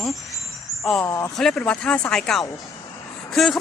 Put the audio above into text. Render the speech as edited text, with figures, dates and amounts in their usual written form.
เขาเรียกเป็นวัดท่าทรายเก่า คือเขา